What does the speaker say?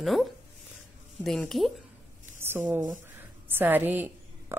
దీనికి. సో శారీ.